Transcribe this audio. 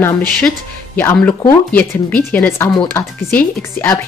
ምሽት የአምልኮ፣ የትንቢት፣ የነፃ መውጣት ጊዜ እግዚአብሔር።